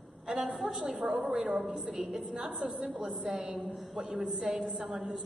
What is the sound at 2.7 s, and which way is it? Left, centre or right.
Speech, right.